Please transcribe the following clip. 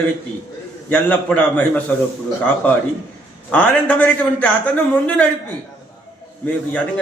వ్యక్తి ఎల్లప్పుడూ ఆ మహిమ స్వరూపుడు కాపాడి ఆనందమైనటువంటి అతను ముందు నడిపి మీకు.